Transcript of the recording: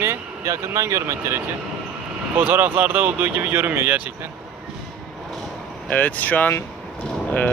Yakından görmek gerekiyor. Fotoğraflarda olduğu gibi görünmüyor gerçekten. Evet, şu an.